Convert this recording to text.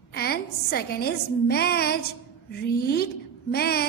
And second is match. Read, match.